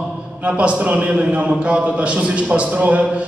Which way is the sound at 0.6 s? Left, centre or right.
Right.